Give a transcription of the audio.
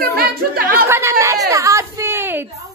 Match with the It's gonna match the outfit.